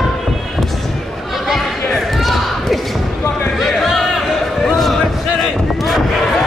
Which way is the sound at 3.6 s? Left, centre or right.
Centre.